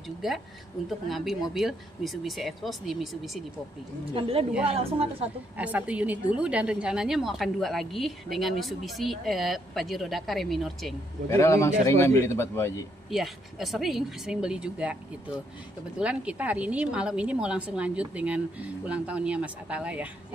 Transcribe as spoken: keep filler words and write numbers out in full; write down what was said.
Juga untuk mengambil mobil Mitsubishi Xforce di Mitsubishi di Popi. Ngambilnya dua Ya. langsung atau satu? Eh, satu unit dulu dan rencananya mau akan dua lagi dengan Mitsubishi eh, Pajero Dakar yang minor change. Verrell emang sering ngambil di tempat Bu Haji? Iya, eh, sering, sering beli juga gitu. Kebetulan kita hari ini malam ini mau langsung lanjut dengan ulang tahunnya Mas Athalla ya.